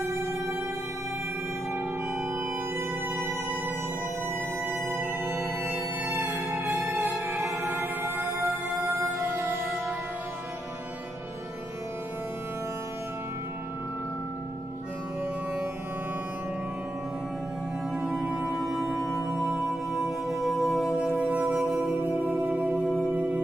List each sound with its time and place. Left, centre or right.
4.6 s music: right
17.9 s music: centre
21.3 s music: centre